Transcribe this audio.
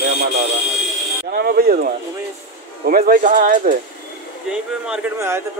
नया माल आ रहा है। क्या नाम है भैया तुम्हारा? उमेश। उमेश भाई कहाँ आए थे? यहीं पे मार्केट में आए थे।